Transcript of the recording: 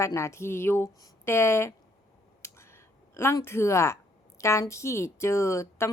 ติหน้าที่อยู่ แต่ลางเทื่อการที่เจอตำ